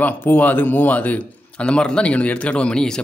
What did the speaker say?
பூவாது மூவாது அந்த மாதிரி இருந்தால் நீங்கள் எடுத்துக்காட்டு பண்ணி ஈஸியாக.